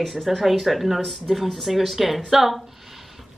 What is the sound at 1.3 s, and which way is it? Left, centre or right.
A woman's voice, centre.